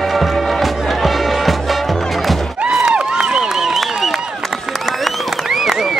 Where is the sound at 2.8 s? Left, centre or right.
Right; by 5.9 s centre.